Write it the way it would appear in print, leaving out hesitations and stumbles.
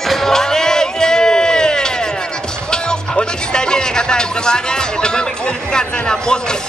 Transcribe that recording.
Очень стабильно катается Ваня. Это BMX квалификация на Moscow.